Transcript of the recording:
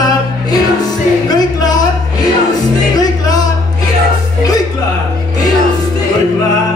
Ilusti. Kõik läheb ilusti. Kõik läheb ilusti. Kõik läheb ilusti. Kõik läheb.